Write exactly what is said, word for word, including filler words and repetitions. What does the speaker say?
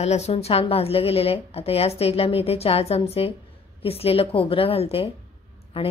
लसूण छान भाजलं गेलेलं आहे. आता या स्टेजला मी इथे चार चमचे किसलेलं खोबरं घालते. आणि